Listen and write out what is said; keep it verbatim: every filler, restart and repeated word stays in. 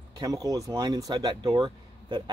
Chemical is lined inside that door that